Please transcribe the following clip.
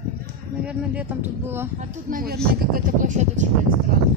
Наверное, летом тут было. А тут, наверное, какая-то площадочка странная.